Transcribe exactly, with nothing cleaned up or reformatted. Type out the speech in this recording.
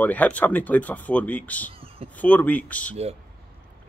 Hibs haven't played for four weeks. Four weeks. Yeah.